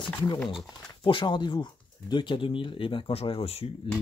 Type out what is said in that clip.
C'est numéro 11. Prochain rendez-vous, 2K2000, et bien quand j'aurai reçu